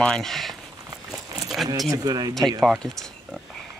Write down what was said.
Mine. That's a good idea. Tight pockets.